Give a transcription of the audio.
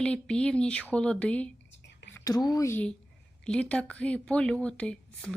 Північ, холоди, в другій літаки, польоти,